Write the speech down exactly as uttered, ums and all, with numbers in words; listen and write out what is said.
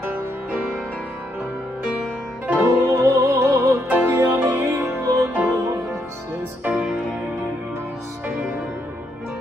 Porque amigo nos es Cristo.